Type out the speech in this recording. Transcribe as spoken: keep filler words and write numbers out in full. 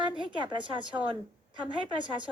านให้แก่ประชาชน ทำให้ประชาชน